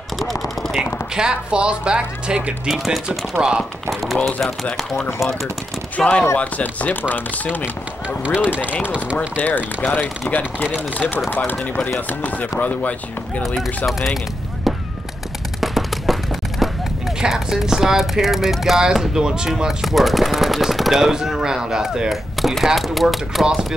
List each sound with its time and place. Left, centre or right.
0.2 s gunshot: centre
1.1 s speech: centre
2.7 s speech: centre
3.4 s speech: centre
3.9 s speech: centre
5.9 s speech: left
8.2 s speech: right
9.4 s speech: left
13.8 s speech: centre
15.6 s a sound: centre
17.2 s speech: centre
23.4 s speech: centre